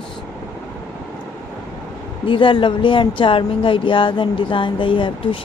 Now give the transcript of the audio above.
These are lovely and charming ideas and designs I have to share.